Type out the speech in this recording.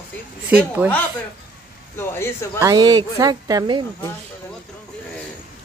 Sí, pues. Pero ahí se va. Ahí exactamente.